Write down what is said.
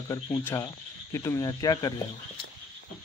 कर पूछा कि तुम यहाँ क्या कर रहे हो।